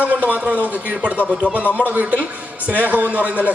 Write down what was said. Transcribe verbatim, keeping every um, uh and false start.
കൊണ്ട് മാത്രമേ നമുക്ക് കീഴ്പ്പെടുത്താൻ പറ്റൂ. അപ്പം നമ്മുടെ വീട്ടിൽ സ്നേഹം എന്ന് പറയുന്ന.